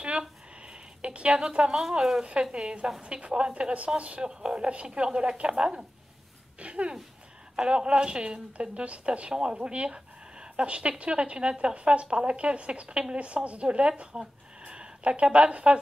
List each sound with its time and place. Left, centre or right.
0.6 s speech: right
1.8 s speech: centre
2.5 s a woman's voice: right
6.6 s a woman's voice: right
9.3 s a woman's voice: right
14.7 s a sound: right
15.5 s speech: right